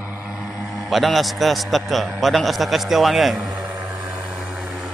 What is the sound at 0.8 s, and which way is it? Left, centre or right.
A man's voice, centre.